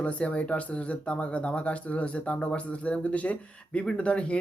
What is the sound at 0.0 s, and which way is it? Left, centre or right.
Speech, left.